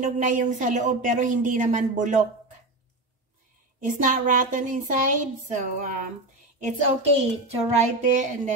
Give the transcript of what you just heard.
Hinog na yung sa loob pero hindi naman bulok. It's not rotten inside, so it's okay to ripe it and then.